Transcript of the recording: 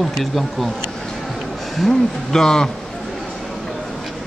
Есть Гонконг. Ну, да.